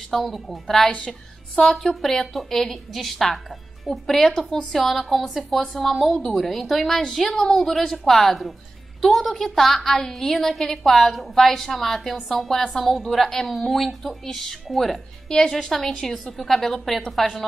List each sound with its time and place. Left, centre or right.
0.3 s a woman's voice: centre
15.2 s a woman's voice: centre
15.7 s a woman's voice: centre